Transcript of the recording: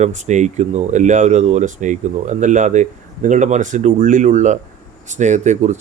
സ്നേഹിക്കുന്നു, എല്ലാവരും അതുപോലെ സ്നേഹിക്കുന്നു എന്നല്ലാതെ നിങ്ങളുടെ മനസ്സിന്റെ ഉള്ളിലുള്ള സ്നേഹത്തെക്കുറിച്ച്.